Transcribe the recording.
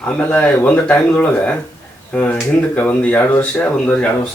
ಆಮೇಲೆ ಒಂದು ಟೈಮ್ದೊಳಗೆ ಹಿಂದಕ್ಕೆ ಒಂದು 2 ವರ್ಷ, 1 ವರ್ಷ, 2 ವರ್ಷ.